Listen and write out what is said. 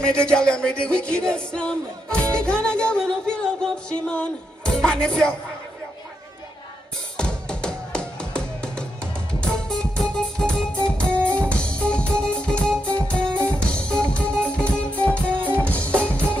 Me the girl, me the wickedest slam. The kind of girl we no feel love up she man. Man, if you.